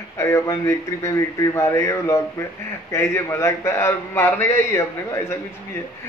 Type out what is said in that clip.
अभी अपन विक्ट्री पे विक्ट्री मारेंगे व्लॉग पे। गाइस ये मजाक था और मारने का ही है अपने को, ऐसा कुछ नहीं है।